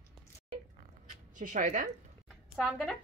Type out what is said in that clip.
To show them. So I'm going to